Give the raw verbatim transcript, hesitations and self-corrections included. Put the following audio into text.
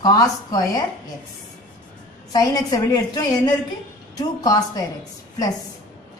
Cos square x. Sin எக்ஸை வெளியே எடுத்துட்டோம். என்ன இருக்கு? Two cos square x plus.